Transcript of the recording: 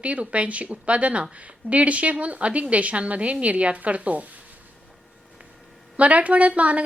रुपयांची उत्पादनं 150हून अधिक देशांमध्ये निर्यात करतो. मराठवाड्यात महानगर.